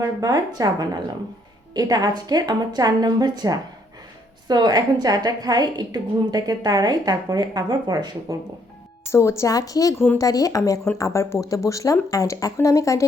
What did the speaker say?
বার চা বানালাম। এটা আজকের আমার 4 নম্বর চা। সো এখন চাটা খাই, একটু ঘুমটাকে তাড়াই, তারপরে আবার পড়া শুরু করবো। সো চা খেয়ে ঘুম তাড়িয়ে আমি এখন আবার পড়তে বসলাম। অ্যান্ড এখন আমি।